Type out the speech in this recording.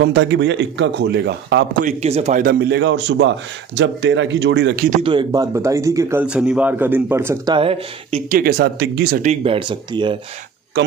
था कि भैया इक्का खोलेगा, आपको इक्के से फायदा मिलेगा। और सुबह जब 13 की जोड़ी रखी थी तो एक बात बताई थी कि कल शनिवार का दिन पड़ सकता है, इक्के के साथ तिग्गी सटीक बैठ सकती है।